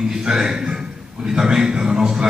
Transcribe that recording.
Indifferente, unitamente alla nostra.